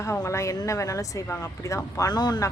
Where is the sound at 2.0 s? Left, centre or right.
Left.